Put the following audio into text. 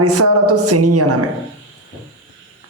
রিসালাতুস সিনিয়া নামে।